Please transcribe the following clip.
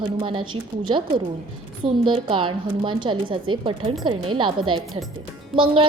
हनुमानाची पूजा करून सुंदरकांड, हनुमान चालिसाचे पठण करणे लाभदायक ठरते. मंगळ.